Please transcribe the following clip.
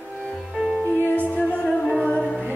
Y este olor a muerte.